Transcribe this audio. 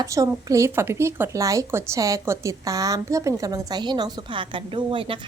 ชมคลิปฝากพี่ๆกดไลค์กดแชร์กดติดตาม เพื่อเป็นกำลังใจให้น้องสุภากันด้วยนะคะ